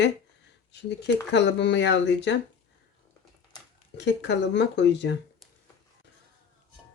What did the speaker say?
Şimdi kek kalıbımı yağlayacağım. Kek kalıbıma koyacağım.